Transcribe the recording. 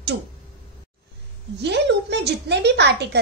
2। ये लूप में जितने भी पार्टिकल